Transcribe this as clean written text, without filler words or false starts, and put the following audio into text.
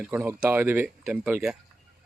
ನಿಂತ್ಕೊಂಡು ಹೋಗ್ತಾ ಇದ್ದೀವಿ ಟೆಂಪಲ್ಗೆ.